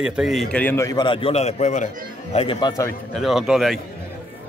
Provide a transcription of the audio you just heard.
Y estoy queriendo ir para Yola después para ver qué pasa, ¿viste? Ellos son todos de ahí.